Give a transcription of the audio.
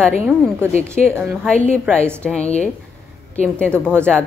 रही हूँ इनको देखिए, हाईली प्राइस्ड हैं ये, कीमतें तो बहुत ज़्यादा।